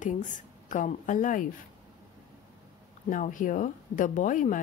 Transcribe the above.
Things come alive. Now here the boy